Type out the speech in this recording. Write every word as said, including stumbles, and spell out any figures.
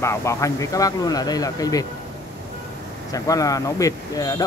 Bảo bảo hành với các bác luôn là đây là cây bệt. Chẳng qua là nó bệt đậm.